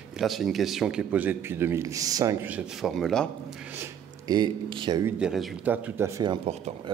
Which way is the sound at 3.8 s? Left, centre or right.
Centre.